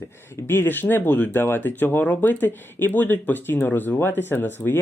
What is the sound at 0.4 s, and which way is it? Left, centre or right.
Speech, left.